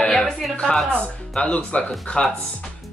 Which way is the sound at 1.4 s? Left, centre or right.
Left.